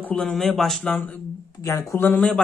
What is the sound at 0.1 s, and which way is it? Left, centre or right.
Speech, left.